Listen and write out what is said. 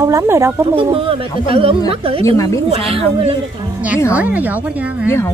Lâu lắm rồi đâu có mưa. Mưa mà từ từ ông mất rồi. Nhưng mà biết sao không? Nhà cửa nó dột hết trơn à.